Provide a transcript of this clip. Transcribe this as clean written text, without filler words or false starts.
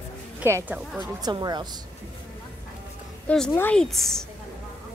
Okay, I teleported somewhere else. There's lights!